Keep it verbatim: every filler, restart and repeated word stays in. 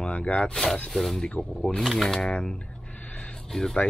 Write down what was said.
Mga gatas, pero hindi ko kukunin yan. Dito tayo.